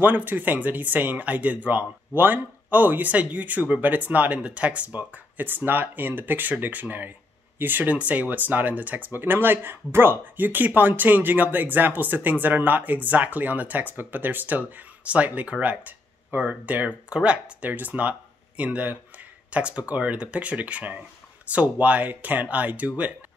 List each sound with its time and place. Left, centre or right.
0.0 s speech: right